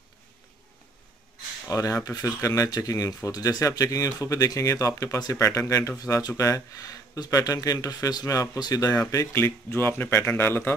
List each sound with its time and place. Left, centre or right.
1.7 s speech: left